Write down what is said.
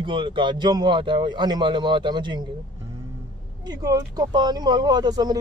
Go, cause jump water, animal them water, I drink, you know. Big old cup of animal water, so I.